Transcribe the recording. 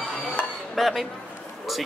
¿Verdad, babe? Sí.